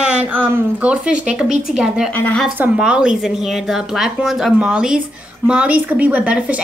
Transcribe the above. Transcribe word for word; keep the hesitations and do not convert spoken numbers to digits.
And um, goldfish, they could be together. And I have some mollies in here. The black ones are mollies. Mollies could be with betta fish.